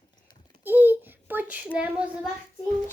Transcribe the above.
І почнемо з Вахтінчика.